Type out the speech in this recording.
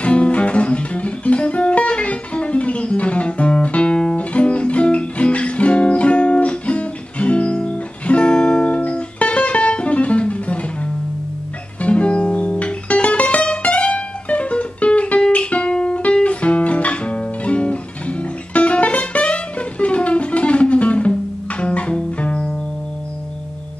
(no speech)